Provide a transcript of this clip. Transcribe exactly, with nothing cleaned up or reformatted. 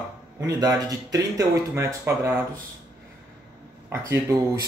Unidade de trinta e oito metros quadrados aqui do